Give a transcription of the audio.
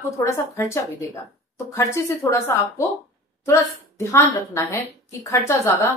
थोड़ा सा खर्चा भी देगा, तो खर्चे से थोड़ा सा आपको थोड़ा ध्यान रखना है कि खर्चा ज्यादा।